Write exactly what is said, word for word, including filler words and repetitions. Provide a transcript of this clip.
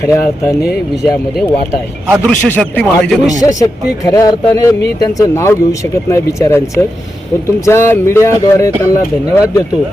खऱ्या अर्थाने विजयामध्ये वाटा आहे. अदृश्य शक्ती म्हणायची तुम्ही. अदृश्य शक्ती. खऱ्या अर्थाने मी त्यांचं नाव घेऊ शकत नाही बिचाऱ्यांचं, पण तुमच्या मीडियाद्वारे त्यांना धन्यवाद देतो.